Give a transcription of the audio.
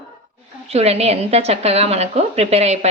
చూడండి ఎంత చక్కగా మనకు ప్రిపేర్ అయిపోయాయి.